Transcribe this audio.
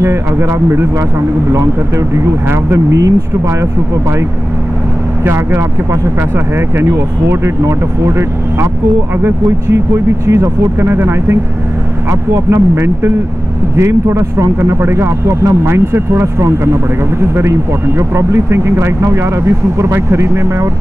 है, अगर आप middle class family को बिलोंग करते हो, do you have the means to buy a super bike? क्या अगर आपके पास पैसा है, can you afford it, not afford it? आपको अगर कोई भी चीज़ अफोर्ड करना है, then I think आपको अपना मेंटल गेम थोड़ा स्ट्रॉन्ग करना पड़ेगा, आपको अपना माइंडसेट थोड़ा स्ट्रॉन्ग करना पड़ेगा, which is very important. You are probably thinking right now, यार अभी सुपर बाइक खरीदने में और